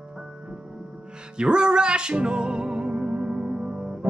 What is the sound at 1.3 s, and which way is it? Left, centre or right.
Music, centre.